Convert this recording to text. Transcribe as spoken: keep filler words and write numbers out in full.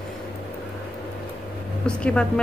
उसके बाद मैं।